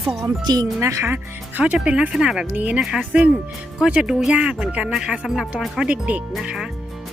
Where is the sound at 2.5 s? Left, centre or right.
Right.